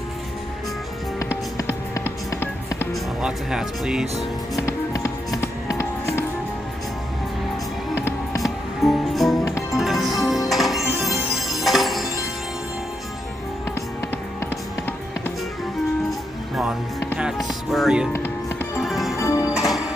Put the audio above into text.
Lots of hats, please. Yes. Come on, hats, where are you?